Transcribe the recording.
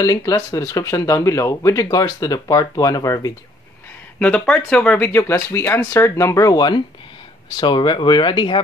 Link, class, in the description down below with regards to the part 1 of our video. Now, the part 2 of our video, class, we answered number 1. So we already have